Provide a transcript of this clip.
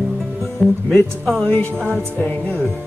Mit euch als Engel.